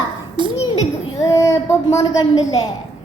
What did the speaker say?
ഇനി പോക്കിമോൻ കണ്ടില്ലേ?